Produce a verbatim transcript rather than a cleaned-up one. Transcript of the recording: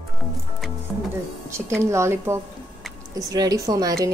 The chicken lollipop is ready for marination.